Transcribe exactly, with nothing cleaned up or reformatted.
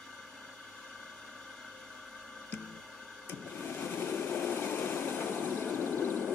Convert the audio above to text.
(no speech)